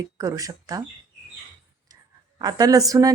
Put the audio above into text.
करू शकता. आता लसूण.